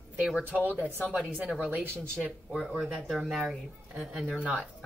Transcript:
They were told that somebody's in a relationship or that they're married and they're not.